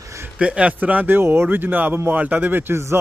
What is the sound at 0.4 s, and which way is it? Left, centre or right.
Speech, centre.